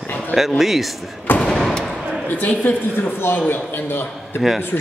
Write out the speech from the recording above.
At least. It's 850 to the flywheel, and the biggest